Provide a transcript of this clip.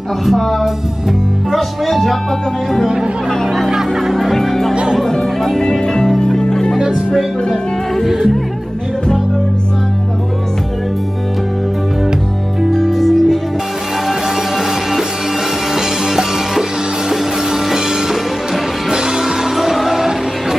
A hug. Crush mo yan, jackpot ka ngayon, bro. And let's pray for them. May the Father, the Son, and the Holy Spirit just continue to.